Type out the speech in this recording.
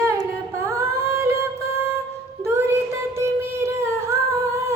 गणपालक दुरित तिमिरहारक.